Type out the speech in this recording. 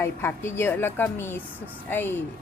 ผักเยอะๆ แล้วก็มีไอ้